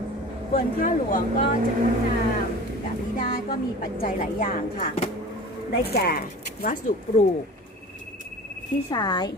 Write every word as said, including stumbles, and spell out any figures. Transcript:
เฟิร์นข้าหลวงก็จะงดงามแบบนี้ได้ก็มีปัจจัยหลายอย่างค่ะ ได้แก่วัสดุปลูก ที่ใช้